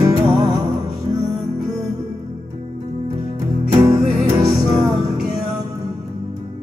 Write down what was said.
Give me some candy.